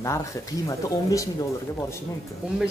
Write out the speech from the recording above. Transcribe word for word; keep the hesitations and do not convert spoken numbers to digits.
Narxi, qiymati o'n besh ming dollarga borishi mumkin. o'n besh.